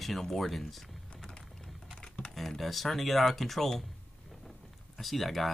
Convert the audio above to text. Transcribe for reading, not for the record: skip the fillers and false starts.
Of wardens. And it's starting to get out of control. I see that guy.